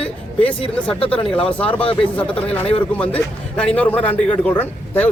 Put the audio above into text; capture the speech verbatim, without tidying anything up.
பேசியிருந்த சட்டத்தரணிகள், அவர் சார்பாக பேசிய சட்டத்தரணிகள் அனைவருக்கும் வந்து நான் இன்னொரு முறை நன்றி கேட்டுக்கொள்கிறேன். தயவு.